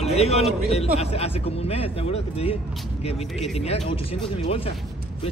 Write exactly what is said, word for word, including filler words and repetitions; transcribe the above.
Le digo, el- el- hace, hace como un mes, ¿te acuerdas que te dije? Que, que tenía ochocientos en mi bolsa. Fui.